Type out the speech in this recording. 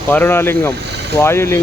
వరుణలింగం, వాయులింగం.